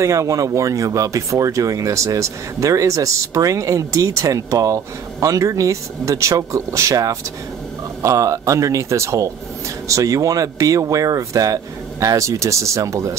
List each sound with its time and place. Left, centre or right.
0.0 s speech: right